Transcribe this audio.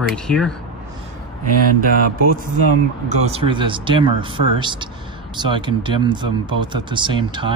Right here. And both of them go through this dimmer first, so I can dim them both at the same time.